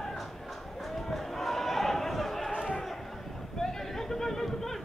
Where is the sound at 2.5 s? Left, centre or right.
Right.